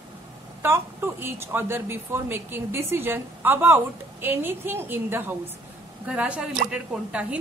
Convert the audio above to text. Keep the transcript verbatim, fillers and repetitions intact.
Talk to each other before making decision about anything in the house. घराच्या related कोणताही.